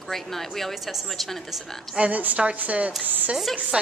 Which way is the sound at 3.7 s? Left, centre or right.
Right.